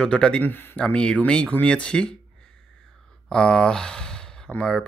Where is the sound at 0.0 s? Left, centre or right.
Centre.